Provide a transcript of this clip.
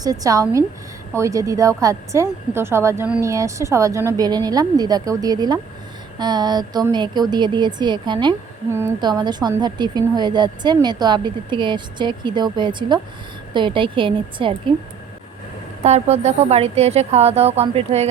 Chowmein, ওই যে দিদাও খাচ্ছে, তো সবার জন্য নিয়ে এসছে, সবার জন্য বেড়ে নিলাম, দিদাকেও দিয়ে দিলাম, তো মেয়েকেও দিয়ে দিয়েছি এখানে। তো আমাদের সন্ধ্যার টিফিন হয়ে যাচ্ছে। মেয়ে তো আবৃত্তির থেকে এসছে, খিদেও পেয়েছিল, তো এটাই খেয়ে নিচ্ছে আর কি। তারপর দেখো বাড়িতে এসে খাওয়া দাওয়া কমপ্লিট হয়ে।